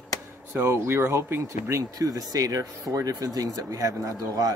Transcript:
So we were hoping to bring to the Seder four different things that we have in Adora.